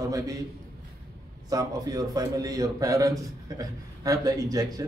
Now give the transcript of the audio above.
Or maybe some of your family, your parents have the injection.